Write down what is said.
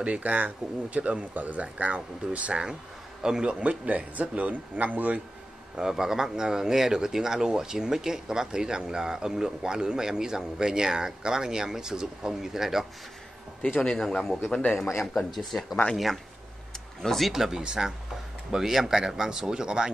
DK cũng chất âm ở giải cao cũng tương đối sáng, âm lượng mic để rất lớn 50. Và các bác nghe được cái tiếng alo ở trên mic ấy, các bác thấy rằng là âm lượng quá lớn mà em nghĩ rằng về nhà các bác anh em mới sử dụng không như thế này đâu. Thế cho nên rằng là một cái vấn đề mà em cần chia sẻ các bác anh em, nó rít là vì sao? Bởi vì em cài đặt vang số cho các bác.